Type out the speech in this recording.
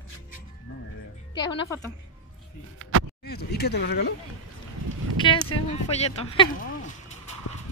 No me veo. ¿Qué es una foto? ¿Y qué te lo regaló? ¿Qué es? Es un folleto. Ah.